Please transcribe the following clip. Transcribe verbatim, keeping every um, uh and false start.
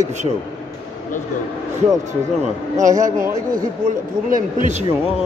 Of zo. Let's go. Godverdamme. Nou, ga ik maar. Ik wil geen pro- probleem. Politie, jongen.